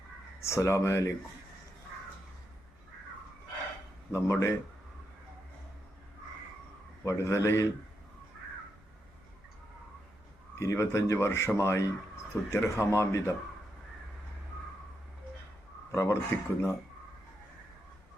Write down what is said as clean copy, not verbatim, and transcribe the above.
അസ്സലാമു അലൈക്കും. നമ്മുടെ വടുതലയിൽ 25 വർഷമായി സ്തുത്യർഹമാംവിധം പ്രവർത്തിക്കുന്ന.